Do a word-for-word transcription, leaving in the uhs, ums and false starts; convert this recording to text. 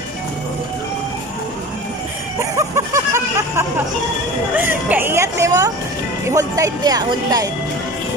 Kaiyat nimo? I-hold tight niya, hold tight.